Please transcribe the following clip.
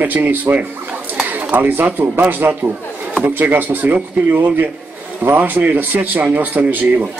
Čini svoje. Ali zato, baš zato, zbog čega smo se i okupili ovdje, važno je da sjećanje ostane živo.